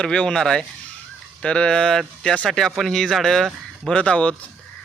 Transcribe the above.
सर्वे होणार आहे. तर त्यासाठी आपण ही झाडं भरत आहोत.